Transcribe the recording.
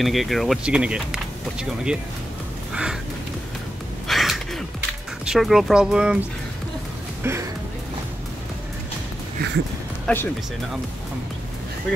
Gonna get, girl? What you gonna get? What you gonna get? Short girl problems. I shouldn't be saying that. Look.